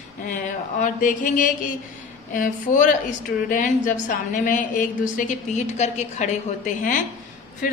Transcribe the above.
और देखेंगे कि 4 स्टूडेंट जब सामने में एक दूसरे के पीठ करके खड़े होते हैं, फिर।